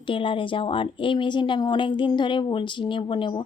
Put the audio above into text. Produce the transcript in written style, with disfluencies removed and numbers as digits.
টেলারে যাও। আর এই মেশিনটা আমি অনেক দিন ধরে বলছি নেব নেব।